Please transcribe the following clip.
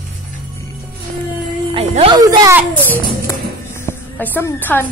I know that! I sometimes.